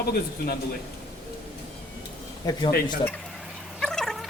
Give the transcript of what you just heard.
Kaba gözüktüğünden dolayı. Hep yontmuşlar.